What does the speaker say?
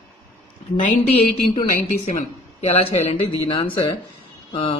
98 into 97 ఎలా చేయాలంటే దీని ఆన్సర్.